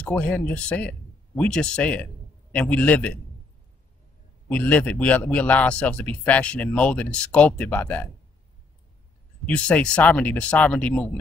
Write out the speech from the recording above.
Go ahead and just say it. We just say it, and we live it. We live it. We allow ourselves to be fashioned and molded and sculpted by that. You say sovereignty, the sovereignty movement.